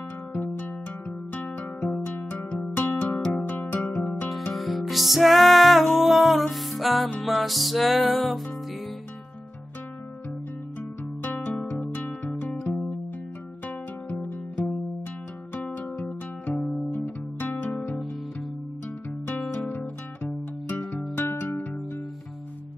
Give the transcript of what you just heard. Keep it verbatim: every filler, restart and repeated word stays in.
'Cause I wanna find myself with you.